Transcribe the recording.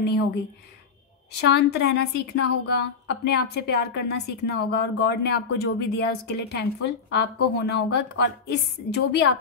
होगी, शांत रहना सीखना होगा, अपने आप से प्यार करना सीखना होगा और गॉड ने आपको जो भी दिया उसके लिए थैंकफुल आपको होना होगा। और इस जो भी आप।